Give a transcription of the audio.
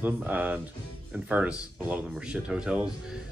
Them, and in fairness, a lot of them were shit hotels.